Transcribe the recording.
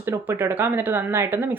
ഉപ്പിട്ട് കൊടുക്കാം. എന്നിട്ട് നന്നായിട്ടൊന്ന് മിക്സ്.